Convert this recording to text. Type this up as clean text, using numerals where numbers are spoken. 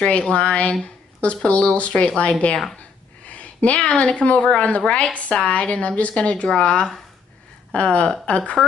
Straight line. Let's put a little straight line down. Now I'm going to come over on the right side and I'm just going to draw a curve.